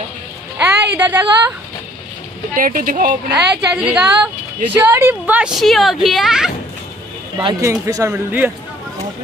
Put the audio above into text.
ए इधर देखो, टैटू दिखाओ अपने। ए टैटू दिखाओ, छोड़ी बशी हो गया भाई। किंगफिशर मिल रही है।